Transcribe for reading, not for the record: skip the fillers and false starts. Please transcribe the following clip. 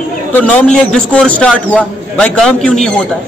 तो नॉर्मली एक discourse start हुआ, भाई काम क्यों नहीं होता।